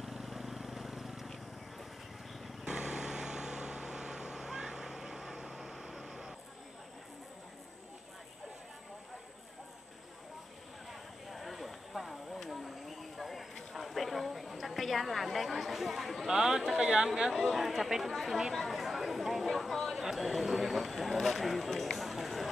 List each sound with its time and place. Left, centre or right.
0.0 s vehicle: centre
2.6 s vehicle: centre
10.9 s a sound: centre
16.3 s speech: centre
17.3 s speech: centre
18.5 s chatter: centre
20.0 s a sound: centre
21.9 s run: centre